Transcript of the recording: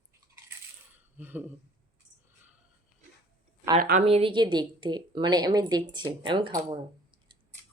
আর আমি এদিকে দেখতে, মানে আমি দেখছি, আমি খাবো না।